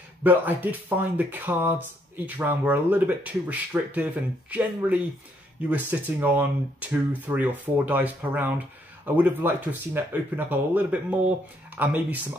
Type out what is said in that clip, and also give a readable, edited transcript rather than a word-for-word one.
But I did find the cards each round were a little bit too restrictive, and generally you were sitting on 2, 3 or 4 dice per round. I would have liked to have seen that open up a little bit more, and maybe some